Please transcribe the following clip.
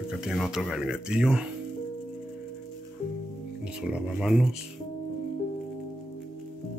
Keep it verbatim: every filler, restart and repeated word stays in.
Acá tienen otro gabinetillo con su lavamanos.